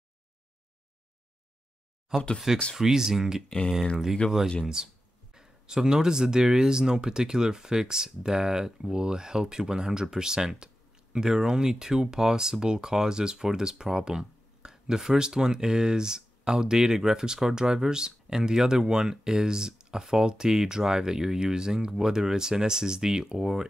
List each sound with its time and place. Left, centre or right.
2.1 s speech: centre
3.4 s speech: left
4.8 s speech: right